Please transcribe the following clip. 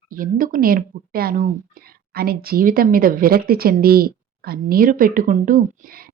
ఎందుకు నేను పుట్టాను అని జీవితం మీద విరక్తి చెంది కన్నీరు పెట్టుకుంటూ.